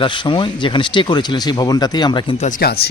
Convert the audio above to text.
সময় যেখানে স্টে করেছিলেন সেই ভবনটাতেই আমরা কিন্তু আজকে আছি।